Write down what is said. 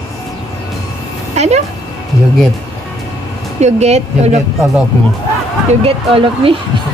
Ano? You get. You get all of me. You get all of me.